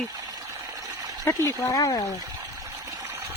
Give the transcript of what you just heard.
કેટલીક વાર આવે હવે.